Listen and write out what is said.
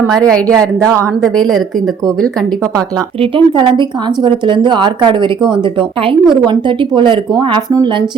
மாதிரி ஐடியா இருந்தா on the வேல இருக்கு இந்த கோவில், கண்டிப்பா பார்க்கலாம். ரிட்டர்ன் கிளம்பி காஞ்சிபுரத்துல இருந்து ஆற்காடு வரைக்கும் வந்துட்டோம். டைம் ஒரு 1:30 போல இருக்கும். Afternoon lunch.